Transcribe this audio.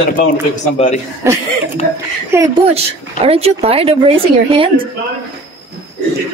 Got a bone to pick with somebody. Hey, Butch, aren't you tired of raising your hand?